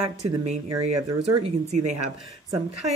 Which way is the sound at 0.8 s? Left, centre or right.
Right.